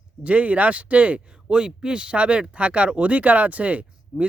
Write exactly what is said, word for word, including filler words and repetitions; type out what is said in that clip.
যেই রাষ্ট্রে ওই পীর সাহেবের থাকার অধিকার আছে।